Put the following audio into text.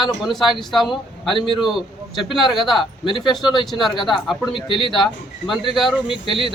కొనసాగిస్తాము అని మీరు చెప్పినారు కదా, మేనిఫెస్టోలో ఇచ్చినారు కదా, అప్పుడు మీకు తెలీదా మంత్రి గారు? మీకు తెలీదా?